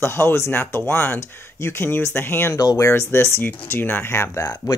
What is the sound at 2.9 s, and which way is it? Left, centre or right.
Speech, left.